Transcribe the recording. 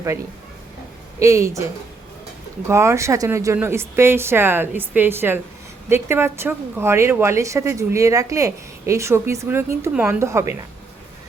পারি। এই যে ঘর সাজানোর জন্য স্পেশাল স্পেশাল দেখতে পাচ্ছ, ঘরের ওয়ালের সাথে ঝুলিয়ে রাখলে এই শোপিসগুলো কিন্তু মন্দ হবে না।